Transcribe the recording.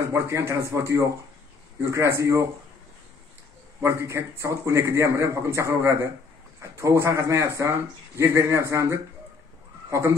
Borib kelgan transporti yo'q, yo'lkirasi yo'q. Borib soat 12da ham bir hokim chaqiraveradi. Tovuq tarqatmayapsan, yer bermayapsan deb hokim.